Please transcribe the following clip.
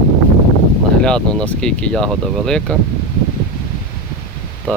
Наглядно, наскільки ягода велика.